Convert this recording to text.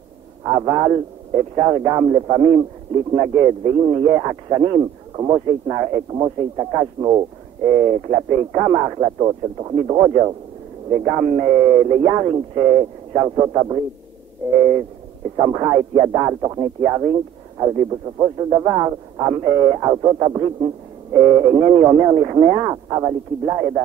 אבל אפשר גם לפעמים להתנגד, ואם נהיה עקשנים, כמו שהתעקשנו כלפי כמה החלטות של תוכנית רוג'רס, וגם ליארינג שארצות הברית סמכה את ידה על תוכנית יארינג, אז בסופו של דבר ארצות הברית, אינני אומר נכנעה, אבל היא קיבלה את